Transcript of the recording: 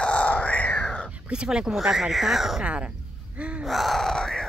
Por que você foi lá incomodar as maritacas, cara?